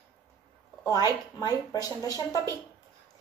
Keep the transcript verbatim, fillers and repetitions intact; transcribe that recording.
Like my presentation topic.